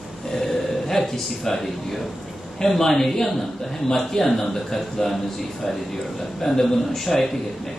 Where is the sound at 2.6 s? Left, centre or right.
Centre.